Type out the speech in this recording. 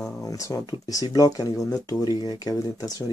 Insomma, tutti si bloccano i connettori che avete intenzione.